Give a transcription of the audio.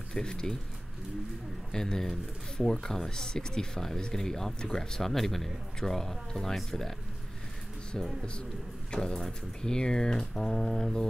50. And then 4 comma 65 is going to be off the graph, so I'm not even going to draw the line for that. So let's draw the line from here all the